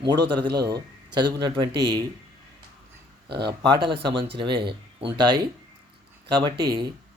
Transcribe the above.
మూడో తరగతిలో చదువుకున్నటువంటి పాఠాలకు సంబంధించినవే ఉంటాయి. కాబట్టి.